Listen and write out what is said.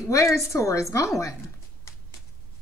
Where is Taurus going?